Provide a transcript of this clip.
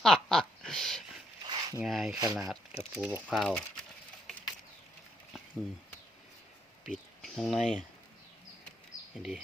ง่ายขนาดกะปูบักพร้าว ปิดข้างใน นี่ดิ